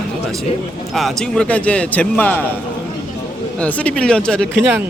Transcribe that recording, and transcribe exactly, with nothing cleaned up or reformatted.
다시. 아, 지금 보니까 이제 Gemma 어, three billion짜리를 그냥.